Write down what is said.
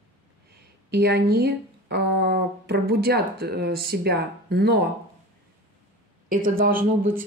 И они пробудят себя, но это должно быть.